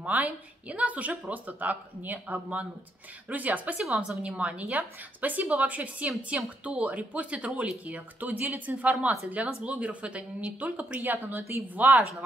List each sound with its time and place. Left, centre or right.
0.0 s a woman's voice: right
3.8 s a woman's voice: centre
4.2 s a woman's voice: centre
11.1 s a woman's voice: right